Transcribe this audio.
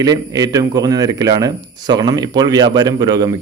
ഏറ്റവും കുറഞ്ഞ നിരക്കിലാണ് സ്വർണം ഇപ്പോൾ വ്യാപാരം പുരോഗമിക്കുന്നത്.